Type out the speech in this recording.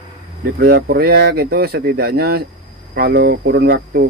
Di proyek-proyek itu setidaknya kalau kurun waktu